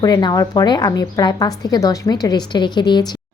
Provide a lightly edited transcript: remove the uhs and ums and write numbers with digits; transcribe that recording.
করে নেওয়ার পরে আমি প্রায় 5 থেকে 10 মিনিট রেস্টে রেখে দিয়েছি।